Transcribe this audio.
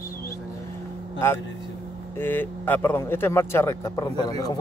Perdón, esta es marcha recta, perdón, me confundí.